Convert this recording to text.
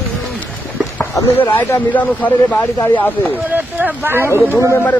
আপনি যে রায়টা মিজানু স্যারের বাড়ি দাঁড়িয়ে আছে, ওই যে বুলু মেম্বারের।